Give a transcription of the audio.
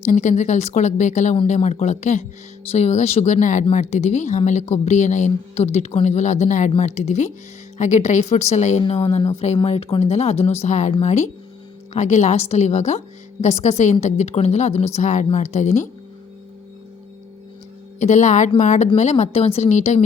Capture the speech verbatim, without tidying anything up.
ಏನಕ್ಕಂದರೆ ಕಲ್ಸ್ಕೊಳಕ್ಕೆ ಬೇಕಲ್ಲ ಉಂಡೆ ಮಾಡ್ಕೊಳ್ಳೋಕ್ಕೆ. ಸೊ ಇವಾಗ ಶುಗರ್ನ ಆ್ಯಡ್ ಮಾಡ್ತಿದ್ದೀವಿ. ಆಮೇಲೆ ಕೊಬ್ಬರಿಯನ್ನು ಏನು ತುರಿದಿಟ್ಕೊಂಡಿದ್ವಲ್ಲ ಅದನ್ನು ಆ್ಯಡ್ ಮಾಡ್ತಿದ್ದೀವಿ. ಹಾಗೆ ಡ್ರೈ ಫ್ರೂಟ್ಸ್ ಎಲ್ಲ ಏನು ನಾನು ಫ್ರೈ ಮಾಡಿ ಇಟ್ಕೊಂಡಿದ್ದಲ್ಲ ಅದನ್ನು ಸಹ ಆ್ಯಡ್ ಮಾಡಿ, ಹಾಗೆ ಲಾಸ್ಟಲ್ಲಿ ಇವಾಗ ಗಸಗಸೆ ಏನು ತೆಗೆದಿಟ್ಕೊಂಡಿದ್ದಲ್ಲ ಅದನ್ನು ಸಹ ಆ್ಯಡ್ ಮಾಡ್ತಾಯಿದ್ದೀನಿ. ಇದೆಲ್ಲ ಆ್ಯಡ್ ಮಾಡಿದ್ಮೇಲೆ ಮತ್ತೆ ಒಂದ್ಸರಿ ನೀಟಾಗಿ.